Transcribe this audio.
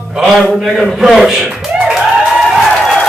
All right, we're Negative Approach.